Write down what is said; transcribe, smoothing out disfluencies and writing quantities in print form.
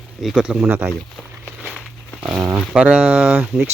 Ikot lang muna tayo. Para next.